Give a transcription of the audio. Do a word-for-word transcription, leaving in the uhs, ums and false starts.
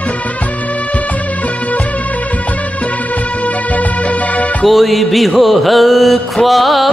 कोई भी हो हर ख्वाब।